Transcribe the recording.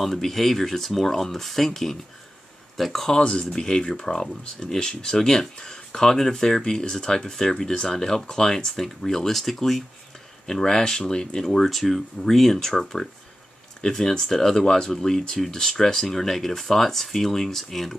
On the behaviors, it's more on the thinking that causes the behavior problems and issues. So again, cognitive therapy is a type of therapy designed to help clients think realistically and rationally in order to reinterpret events that otherwise would lead to distressing or negative thoughts, feelings, and